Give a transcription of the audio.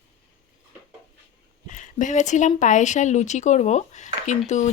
ভেবেছিলাম পায়েস আর লুচি করব, কিন্তু